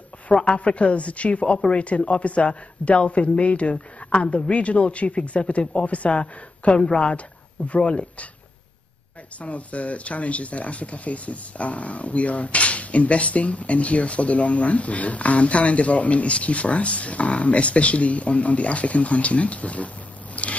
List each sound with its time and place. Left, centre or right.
0.3 s speech: left
9.4 s speech: left
20.4 s biting: left